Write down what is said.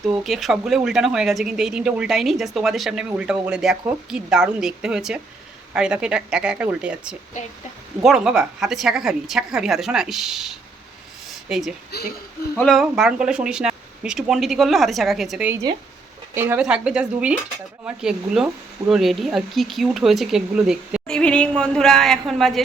তো কেক সবগুলো উল্টানো হয়ে গেছে, কিন্তু এই তিনটে উল্টাইনি, জাস্ট তোমাদের সামনে আমি উল্টাবো বলে। দেখো কি দারুণ দেখতে হয়েছে। আর দেখো এটা একা একা উল্টে যাচ্ছে। গরম বাবা, হাতে ছ্যাঁকা খাবি, ছ্যাঁকা খাবি হাতে, শোনা। ইস, এই যে ঠিক হলো, বারণ করলে শুনিস না, মিষ্টু পণ্ডিতি করলো, হাতে ছ্যাঁকা খেয়েছে। তো এই যে এইভাবে থাকবে জাস্ট 2 মিনিট। তারপর আমার কেকগুলো পুরো রেডি। আর কি কিউট হয়েছে কেকগুলো দেখতে। ইভিনিং বন্ধুরা, এখন বাজে।